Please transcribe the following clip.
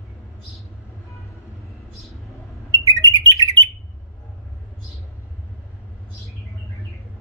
(no speech)